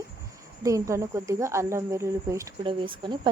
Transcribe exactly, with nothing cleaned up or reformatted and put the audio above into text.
దీంట్లోనే కొద్దిగా అల్లం వెల్లుల్లి పేస్ట్ కూడా వేసుకొని.